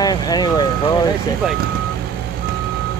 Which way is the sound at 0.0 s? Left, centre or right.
Centre.